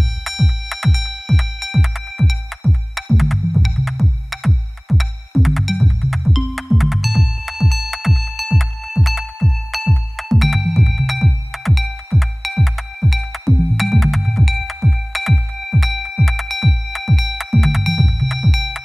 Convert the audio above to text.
(no speech)